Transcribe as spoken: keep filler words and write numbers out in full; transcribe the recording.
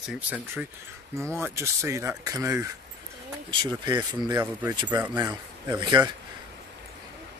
Century. We might just see that canoe. It should appear from the other bridge about now. There we go.